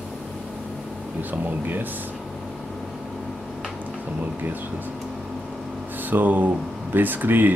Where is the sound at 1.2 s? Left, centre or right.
Right.